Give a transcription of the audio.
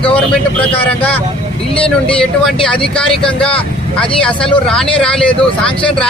Government ప్రకారంగా ఢిల్లీ నుండి ఎటువంటి అధికారికంగా అది అసలు రానే రాలేదు, శాంక్షన్.